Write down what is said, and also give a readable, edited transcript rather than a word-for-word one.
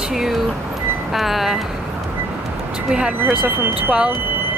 We had rehearsal from 12.